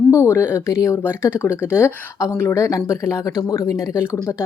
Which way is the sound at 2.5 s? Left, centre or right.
Left.